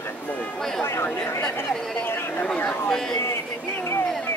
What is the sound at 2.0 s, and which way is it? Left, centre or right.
Chatter, left.